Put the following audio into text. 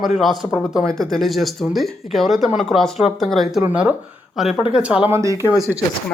మరియు రాష్ట్ర ప్రభుత్వం అయితే తెలియజేస్తుంది. ఇక ఎవరైతే మనకు రాష్ట్ర వ్యాప్తంగా రైతులు ఉన్నారో వారు ఇప్పటికే చాలామంది ఈకేవైసీ చేసుకున్నారు.